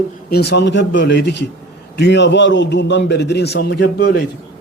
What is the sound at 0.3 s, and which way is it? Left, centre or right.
A man's voice, left.